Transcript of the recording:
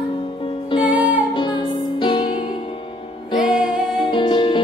There must be red.